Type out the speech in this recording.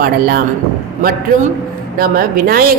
பாடலாம். மற்றும் நம்ம விநாயகர்.